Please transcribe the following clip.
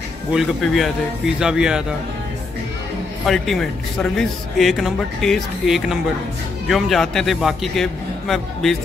गोलगप्पे भी आए थे, पिज़्ज़ा भी आया था। अल्टीमेट सर्विस एक नंबर, टेस्ट एक नंबर। जो हम जाते थे बाकी के, मैं बेइज्जती।